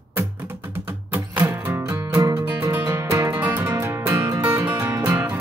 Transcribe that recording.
(no speech)